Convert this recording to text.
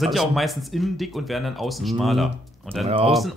Sind ja auch meistens innen dick und werden dann außen schmaler. Und dann außen